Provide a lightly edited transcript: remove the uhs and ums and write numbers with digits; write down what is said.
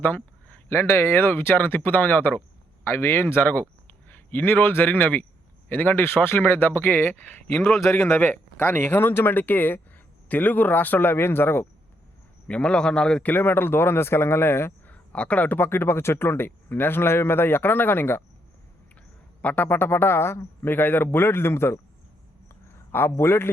లేదంటే ఏదో విచారణ తిప్పుతామని చెబుతారు. అవేం జరగవు. ఇన్ని రోజులు జరిగినవి, ఎందుకంటే ఈ సోషల్ మీడియా దెబ్బకి ఇన్ని రోజులు జరిగింది అవే. కానీ ఇక నుంచి మటుకి తెలుగు రాష్ట్రాల్లో అవేం జరగవు. మిమ్మల్ని ఒక 4-5 కిలోమీటర్ల దూరం తీసుకెళ్ళగానే అక్కడ అటుపక్క ఇటుపక్క చెట్లు ఉంటాయి. నేషనల్ హైవే మీద ఎక్కడన్నా కానీ ఇంకా పట పట పట మీకు 5-6 బుల్లెట్లు దింపుతారు. ఆ బుల్లెట్లు.